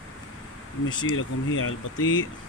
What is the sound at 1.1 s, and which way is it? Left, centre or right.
Speech, left.